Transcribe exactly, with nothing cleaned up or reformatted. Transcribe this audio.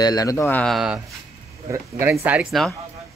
Ano to, ah, uh, Grand Starex, no?